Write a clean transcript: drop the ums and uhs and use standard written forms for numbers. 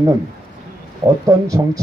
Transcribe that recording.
있는 어떤 정치.